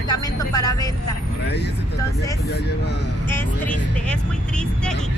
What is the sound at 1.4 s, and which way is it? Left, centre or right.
Speech, left.